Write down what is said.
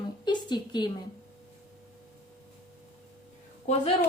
І стійкими. Козерог.